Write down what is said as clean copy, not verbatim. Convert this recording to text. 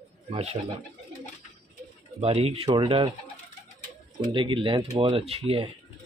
माशाल्लाह। बारीक शोल्डर, कुंदे की लेंथ बहुत अच्छी है।